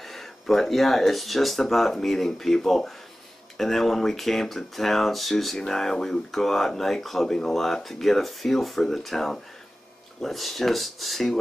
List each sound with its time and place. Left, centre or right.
0.0 s speech: centre